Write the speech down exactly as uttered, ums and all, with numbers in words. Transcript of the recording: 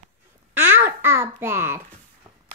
Out of bed.